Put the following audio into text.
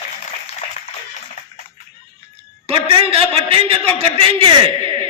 કટેંગે બટેંગે તો કટેંગે.